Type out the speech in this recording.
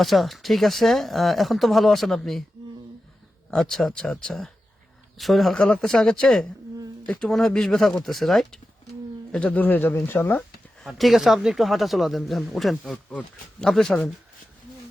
আচ্ছা ঠিক আছে, এখন তো ভালো আছেন আপনি? আচ্ছা আচ্ছা আচ্ছা, শরীর হালকা লাগতেছে আগের চেয়ে? একটু মনে হয় বিষ ব্যথা করতেছে, রাইট? এটা দূর হয়ে যাবে ইনশাল্লাহ। ঠিক আছে, আপনি একটু হাঁটা চলা দেন, যান উঠেন, আপনি ছাড়েন।